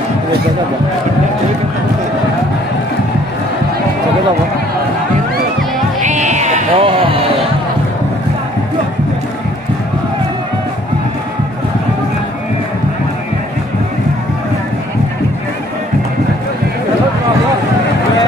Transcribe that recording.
Jaket apa? Jaket apa? Oh.